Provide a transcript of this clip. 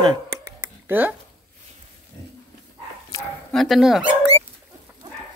Tớ. Ngoten.